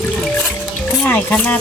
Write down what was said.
ง่ายขนาด